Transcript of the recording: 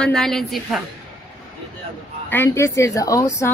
Nylon zipper. And this is also.